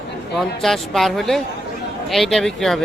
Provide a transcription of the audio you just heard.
50 পার হলে এইটা বিক্রি হবে।